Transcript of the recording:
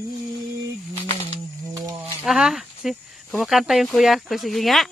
Aha, kumakanta yung kuya ko. Sige nga.